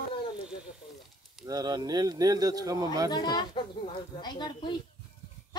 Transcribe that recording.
జర నీళ్ళు తెచ్చుకోమ్మ. అయ్యగాడు పోయి.